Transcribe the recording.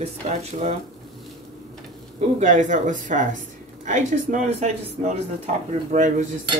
The spatula. Ooh, guys, that was fast. I just noticed the top of the bread was just a